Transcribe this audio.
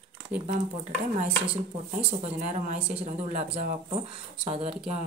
Lip balm போட்டுட்டேன், moisturiser போட்டேன். So கொஞ்சம் நேரம் மாய்ஸ்சரைசர் வந்து உள்ளே அப்சர்வ் ஆகட்டும். ஸோ அது வரைக்கும்.